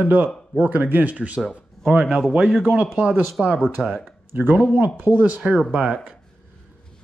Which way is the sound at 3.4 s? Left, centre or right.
Centre.